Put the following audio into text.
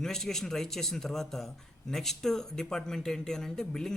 Investigation rise చేసిన తర్వాత next department ఏంటి అని అంటే బిల్లింగ్.